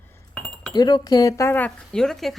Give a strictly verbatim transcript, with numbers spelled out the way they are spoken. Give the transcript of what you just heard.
이렇게 따라 이렇게.